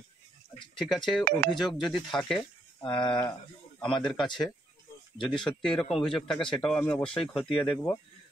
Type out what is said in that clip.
ঠিক আছে, অভিযোগ যদি থাকে আমাদের কাছে, যদি সত্যি এরকম অভিযোগ থাকে সেটাও আমি অবশ্যই খতিয়ে দেখব।